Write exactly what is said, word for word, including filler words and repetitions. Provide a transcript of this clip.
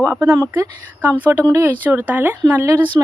അപ്പോൾ നമുക്ക് കംഫർട്ടും കൂടി ഒഴിച്ച് കൊടുത്താൽ നല്ലൊരു സ്മെൽ.